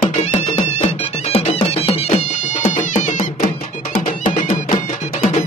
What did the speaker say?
(no speech)